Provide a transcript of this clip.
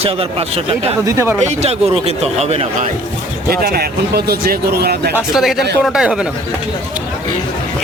500 টাকা। এইটা তো দিতে পারবেন না। এইটা গরু কিন্তু হবে না ভাই, এটা না। এখন পর্যন্ত যে গরুগুলা দেখা পাঁচটা দেখেছেন, কোনোটাই হবে না।